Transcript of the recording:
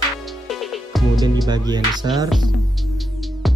Kemudian di bagian search.